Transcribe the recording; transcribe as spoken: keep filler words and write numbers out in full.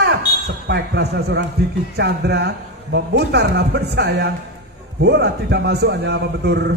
Spike kerasnya seorang Diki Chandra memutar, namun sayang bola tidak masuk, hanya membentur.